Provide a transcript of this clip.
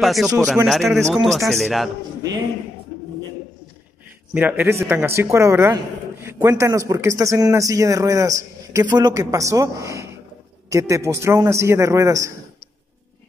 Paso Hola, Jesús, buenas por andar en tardes, ¿cómo moto estás? acelerado. Bien. Mira, eres de Tangacícuaro, ¿verdad? Cuéntanos por qué estás en una silla de ruedas. ¿Qué fue lo que pasó que te postró a una silla de ruedas?